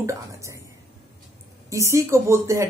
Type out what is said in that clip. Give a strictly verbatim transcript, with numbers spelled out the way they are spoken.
आना चाहिए। इसी को बोलते हैं।